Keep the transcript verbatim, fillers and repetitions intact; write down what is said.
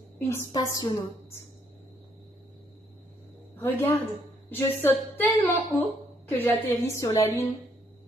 Une spationaute. Regarde, je saute tellement haut que j'atterris sur la Lune.